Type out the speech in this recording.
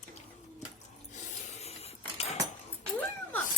꿀맛!